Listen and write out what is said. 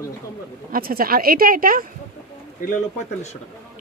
আচ্ছা আচ্ছা, আর এটা এটা এগুলো হলো 4500 টাকা।